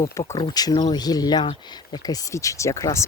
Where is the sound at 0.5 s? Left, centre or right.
Left.